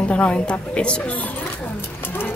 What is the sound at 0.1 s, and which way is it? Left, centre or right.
A woman's voice, left.